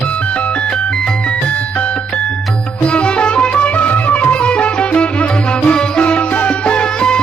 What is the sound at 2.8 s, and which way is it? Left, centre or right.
Music, left.